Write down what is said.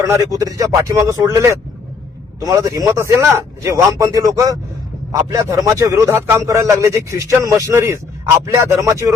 करणारे कुत्रे तिच्या पाठीमागे सोडलेले आहेत. तुम्हाला जर हिंमत असेल ना, जे वामपंथी लोक आपल्या धर्माच्या विरोधात काम करायला लागले, जे ख्रिश्चन मशनरीज आपल्या धर्माच्या.